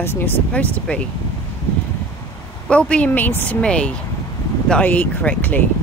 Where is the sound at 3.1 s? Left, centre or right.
Left.